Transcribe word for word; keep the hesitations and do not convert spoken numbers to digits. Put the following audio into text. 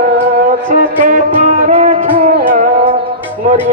छे पर।